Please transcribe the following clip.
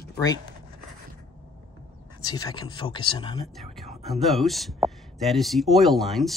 Right. Let's see if I can focus in on it. There we go. On those, that is the oil lines.